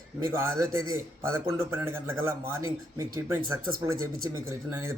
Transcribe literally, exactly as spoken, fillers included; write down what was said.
మీకు ఆరో తేదీ పదకొండు పన్నెండు గంటలకల్లా మార్నింగ్ మీకు ట్రీట్మెంట్ సక్సెస్ఫుల్గా చేయించి మీకు రిటర్న్ అనేది.